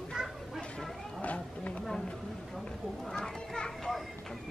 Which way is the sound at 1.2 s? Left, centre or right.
Left.